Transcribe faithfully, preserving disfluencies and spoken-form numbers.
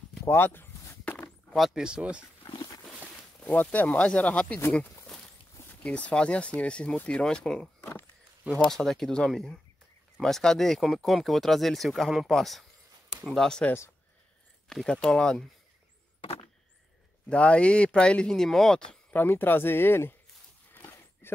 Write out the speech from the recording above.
Quatro, quatro pessoas. Ou até mais, era rapidinho. Que eles fazem assim, esses mutirões com no roçado aqui dos amigos. Mas cadê? Como, como que eu vou trazer ele se o carro não passa? Não dá acesso. Fica atolado. Daí, pra ele vir de moto, pra mim trazer ele,